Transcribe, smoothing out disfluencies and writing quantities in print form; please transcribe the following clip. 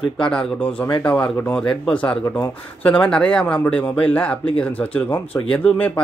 ஃப்ளிப்கார்ட்டாக இருக்கட்டும், ஜொமேட்டோவாக இருக்கட்டும், ரெட் பஸ்ஸாக இருக்கட்டும். ஸோ இந்த மாதிரி நிறையா நம்மளுடைய மொபைலில் அப்ளிகேஷன்ஸ் வச்சுருக்கோம். ஸோ எதுவுமே.